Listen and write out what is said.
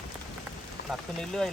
หนักขึ้นเรื่อยๆ